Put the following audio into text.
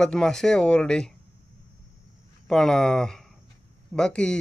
હાલતમાં છે ઓરડી, પણ બાકી.